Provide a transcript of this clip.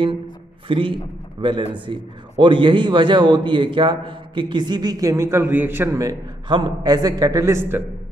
Free valency. और यही वजह होती है क्या कि किसी भी केमिकल रिएक्शन में हम as a catalyst.